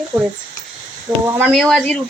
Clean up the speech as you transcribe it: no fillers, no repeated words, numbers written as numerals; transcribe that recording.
করেছি। তো আমার মেয়েও আজকে রুটি।